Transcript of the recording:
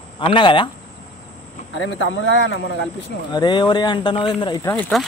అన్న కదా? అరే మీ తమ్ముడు కదా అన్న, మొన్న కల్పించిన. అరే ఎవరే అంటున్నావు ఏందిరా? ఇట్రా ఇట్రా.